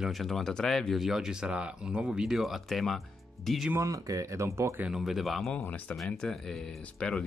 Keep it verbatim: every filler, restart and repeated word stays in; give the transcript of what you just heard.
millenovecentonovantatré, il video di oggi sarà un nuovo video a tema Digimon, che è da un po' che non vedevamo, onestamente, e spero di